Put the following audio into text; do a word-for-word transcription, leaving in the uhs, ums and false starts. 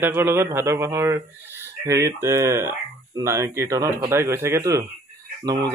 আইতাকৰ লগত ভাদ মাহৰ হেৰিত কীৰ্তনত সদায় গৈ থাকেতো। নমো।